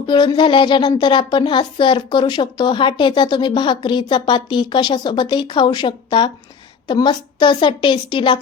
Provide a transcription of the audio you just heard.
पिळून झाल्याच्या नंतर आपण हा सर्व करू शकतो. हा ठेचा तुम्ही भाकरी, चपाती कशासोबतही खाऊ शकता. तर मस्त असा टेस्टी लागतो.